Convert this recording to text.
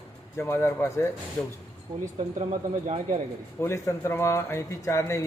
જમાદાર પાસે જઉં છું. પોલીસ તંત્રમાં તમે જાણ ક્યારે કરી? પોલીસ તંત્રમાં અહીંથી 4:20.